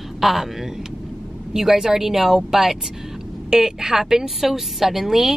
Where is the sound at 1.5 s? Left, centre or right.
Centre.